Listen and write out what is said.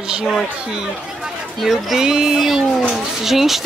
Aqui. Meu Deus! Gente,